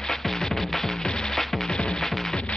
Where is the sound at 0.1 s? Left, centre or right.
Centre.